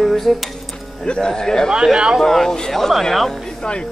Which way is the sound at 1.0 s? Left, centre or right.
Left.